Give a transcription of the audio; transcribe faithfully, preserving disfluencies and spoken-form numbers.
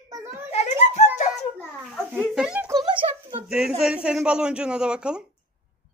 Ya neden patlatma? Deniz Ali'nin koluna çarptı. Deniz Ali, senin baloncuğuna da bakalım.